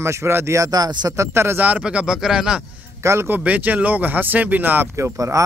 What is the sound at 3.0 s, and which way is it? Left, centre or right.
Speech, right.